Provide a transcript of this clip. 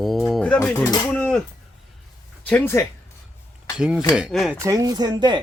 그다음에 이제 요거는 쟁세. 쟁세. 예, 쟁세인데.